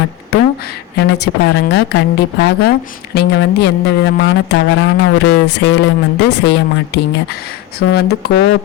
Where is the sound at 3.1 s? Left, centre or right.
Left.